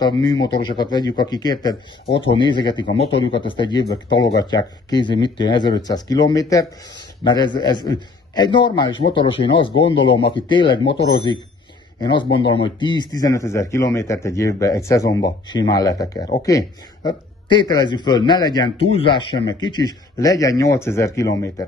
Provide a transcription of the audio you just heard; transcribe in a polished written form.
A műmotorosokat vegyük, akik érted, otthon nézegetik a motorjukat, azt egy évben tologatják, kézén mit tudom, 1500 kilométert, mert ez egy normális motoros, én azt gondolom, aki tényleg motorozik, én azt gondolom, hogy 10-15 ezer kilométert egy évben, egy szezonban simán leteker. Oké? Tételezzük föl, ne legyen túlzás sem, meg kicsi is, legyen 8000 kilométer.